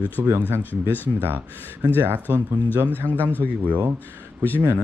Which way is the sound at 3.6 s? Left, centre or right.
Right.